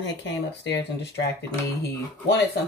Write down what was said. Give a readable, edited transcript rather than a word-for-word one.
He came upstairs and distracted me. He wanted something.